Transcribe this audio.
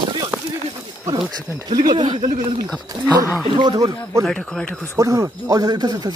एक सेकंड, जल्दी करो, जल्दी जल्दी जल्दी। हाँ, लाइट रखो, लाइट रखो उसको। और इधर।